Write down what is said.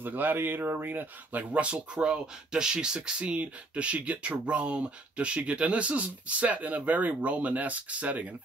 The gladiator arena, like Russell Crowe. Does she succeed? Does she get to Rome? Does she get... And this is set in a very Romanesque setting. In